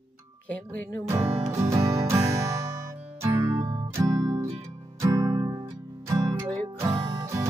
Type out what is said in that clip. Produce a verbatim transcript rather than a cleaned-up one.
Can't wait no more for your call.